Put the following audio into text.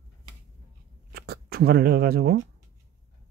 중간을 넣어가지고.